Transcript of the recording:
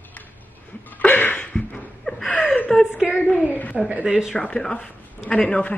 That scared me. Okay, they just dropped it off. I didn't know if I